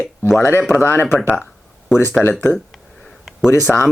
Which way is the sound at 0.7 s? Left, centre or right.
Left.